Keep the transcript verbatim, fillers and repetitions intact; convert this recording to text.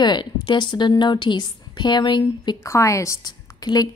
Here, there's the notice, pairing required. Click.